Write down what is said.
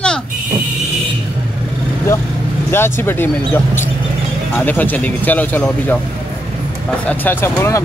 ना, जाओ जा, अच्छी बेटी है मेरी, जाओ। हाँ देखो चलेगी, चलो चलो अभी जाओ बस। अच्छा अच्छा बोलो ना।